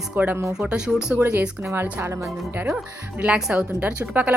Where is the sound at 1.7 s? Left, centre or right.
Right.